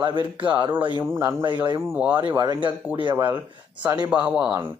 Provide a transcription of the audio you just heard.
அளவிற்கு அருளையும் நன்மைகளையும் வாரி வழங்கக்கூடியவர் சனி பகவான்.